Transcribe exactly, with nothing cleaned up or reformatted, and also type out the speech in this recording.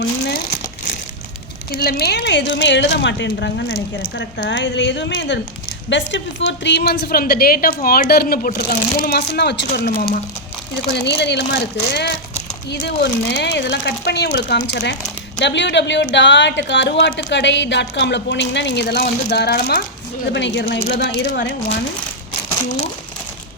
ஒன்று. இதில் மேலே எதுவுமே எழுத மாட்டேன்றாங்கன்னு நினைக்கிறேன். கரெக்டாக இதில் எதுவுமே இந்த best before three months from the date of ஆர்டர்னு போட்டிருக்காங்க. மூணு மாதம் தான் வச்சுக்கிறணுமாமா. இது கொஞ்சம் நீள நீளமாக இருக்குது. இது ஒன்று. இதெல்லாம் கட் பண்ணி உங்களுக்கு காமிச்சிடுறேன். W W dot கருவாட்டு கடை டாட் காமில் போனீங்கன்னா நீங்கள் இதெல்லாம் வந்து தாராளமாக இது பண்ணிக்கிறலாம். இவ்வளோ தான். இரு வரேன். One two.